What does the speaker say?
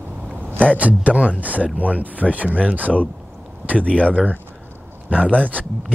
That's done, said one fisherman so to the other. Now let's